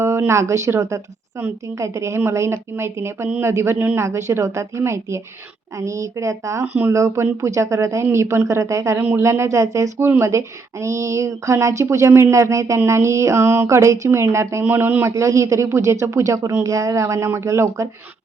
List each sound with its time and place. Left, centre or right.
0.0 s speech: right
15.1 s speech: right